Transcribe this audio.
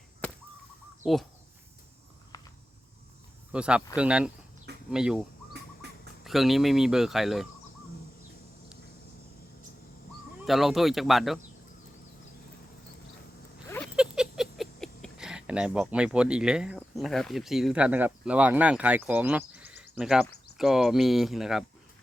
โอ้ โทรศัพท์เครื่องนั้นไม่อยู่ เครื่องนี้ไม่มีเบอร์ใครเลย จะลองโทรอีกจักบาทดู ไหนบอกไม่พ้นอีกแล้วนะครับ FC ทุกท่านนะครับ ระหว่างนั่งขายของเนาะนะครับ ก็มีนะครับ